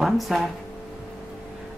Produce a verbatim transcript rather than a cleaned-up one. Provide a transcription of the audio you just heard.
One, so.